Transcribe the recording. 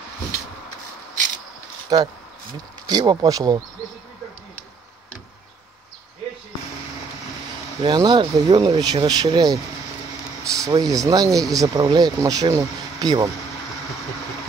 Так, пиво пошло. Леонард Ионович расширяет свои знания и заправляет машину пивом.